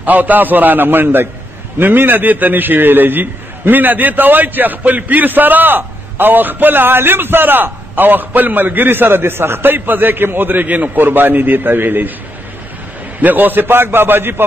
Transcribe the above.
او تاسو رانه منډه. نو مینه دې ته نشي ویلی جي. مینه دې ته وایي چې خپل پیر سره او خپل عالم سره او خپل ملګری سره د سختۍ په ځای کې هم ودرېږي، نو قرباني دې ته ویلی شي. د غوث پاک باباجي په.